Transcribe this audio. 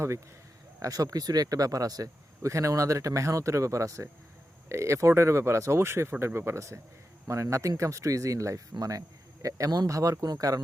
স্বাভাবিক। আর সব কিছুরই একটা ব্যাপার আছে ওইখানে, ওনাদের একটা মেহনতেরও ব্যাপার আছে, এফোর্টেরও ব্যাপার আছে, অবশ্যই এফোর্টের ব্যাপার আছে। মানে nothing comes too easy in life. মানে এমন ভাবার কোনো কারণ।